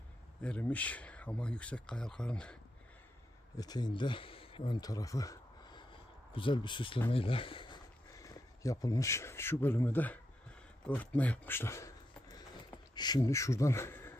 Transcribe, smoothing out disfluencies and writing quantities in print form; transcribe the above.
Erimiş ama yüksek kayalıkların eteğinde ön tarafı güzel bir süslemeyle yapılmış. Şu bölüme de örtme yapmışlar. Şimdi şuradan.